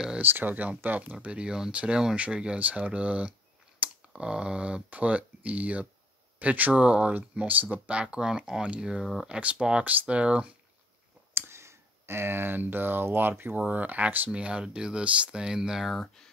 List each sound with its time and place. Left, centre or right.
0.2 s speech: right
1.2 s speech: right
3.8 s a sound: right
4.2 s speech: centre
8.0 s speech: centre
9.0 s speech: centre
9.3 s speech: right
11.3 s speech: right
13.7 s speech: right
14.3 s speech: right